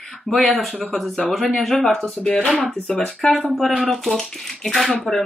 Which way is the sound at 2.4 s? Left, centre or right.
Centre.